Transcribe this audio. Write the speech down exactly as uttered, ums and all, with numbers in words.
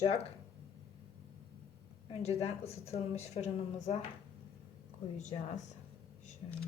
Önceden ısıtılmış fırınımıza koyacağız. Şöyle.